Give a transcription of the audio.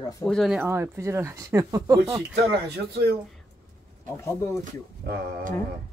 오전에 부지런하시네요. 뭐 식사를 하셨어요? 아, 밥 먹었죠. 아.